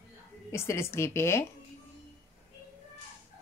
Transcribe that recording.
You still sleepy?